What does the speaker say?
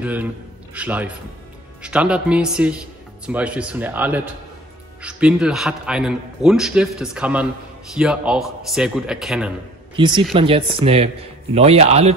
Schleifen. Standardmäßig, zum Beispiel so eine Alet-Spindel hat einen Rundschliff, das kann man hier auch sehr gut erkennen. Hier sieht man jetzt eine neue Alet.